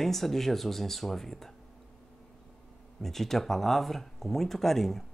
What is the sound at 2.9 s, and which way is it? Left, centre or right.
Speech, centre.